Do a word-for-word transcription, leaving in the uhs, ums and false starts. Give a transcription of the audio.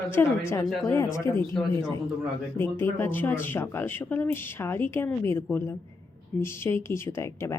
চলো চান করে আজকে রেডি হয়ে যাই। দেখতেই পাচ্ছ আজ সকাল সকাল আমি শাড়ি কেন বের করলাম, নিশ্চয়ই কিছু তো একটা।